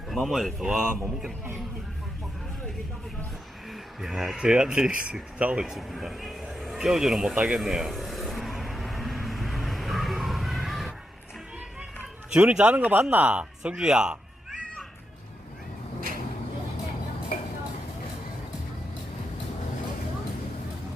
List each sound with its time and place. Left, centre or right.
0.1 s speech: centre
0.6 s a man's voice: centre
3.7 s speech: centre; by 5.6 s right
5.7 s a man's voice: centre
7.5 s vehicle: centre
12.3 s speech: right
13.6 s a man's voice: centre